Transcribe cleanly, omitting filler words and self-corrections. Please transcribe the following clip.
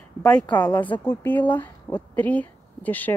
Байкала закупила. Вот 3 дешевле.